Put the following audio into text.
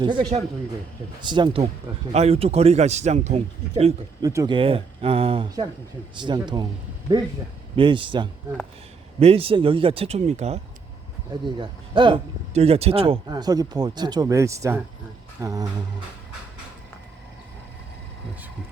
제가 시장통이고요. 저기. 시장통. 아, 요쪽 거리가 시장통. 요쪽에. 아, 시장통. 시장통. 매일시장. 매일시장. 응. 매일시장 여기가 최초입니까? 어디가? 여기가 최초. 서귀포 최초 매일시장. 아. 그러시군요.